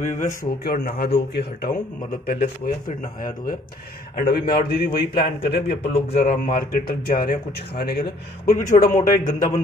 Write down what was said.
अभी मैं सो के और नहा धो के हटाऊँ, मतलब पहले सोया फिर नहाया धोया। एंड अभी मैं और दीदी वही प्लान कर रहे हैं। अभी अपन लोग ज़रा मार्केट तक जा रहे हैं कुछ खाने के लिए, कुछ भी छोटा मोटा एक गंदा बंदा।